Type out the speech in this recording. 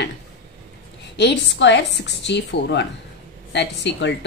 8 square 64 ആണ്. That is equal to.